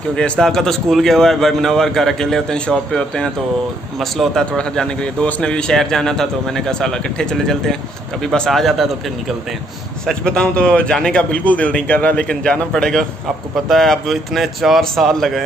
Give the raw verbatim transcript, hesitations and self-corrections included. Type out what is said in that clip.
क्योंकि इस का तो स्कूल गया हुआ है, भाई मुनव्वर घर अकेले होते हैं, शॉप पे होते हैं, तो मसला होता है थोड़ा सा जाने के लिए। दोस्त ने भी शहर जाना था तो मैंने कहा साला इकट्ठे चले चलते हैं, कभी बस आ जाता है तो फिर निकलते हैं। सच बताऊं तो जाने का बिल्कुल दिल नहीं कर रहा, लेकिन जाना पड़ेगा। आपको पता है अब इतने चार साल लगे।